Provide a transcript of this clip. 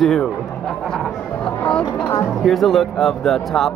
Do. Oh, God. Here's a look of the top.